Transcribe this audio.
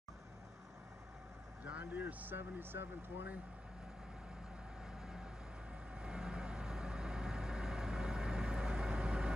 John Deere 7720.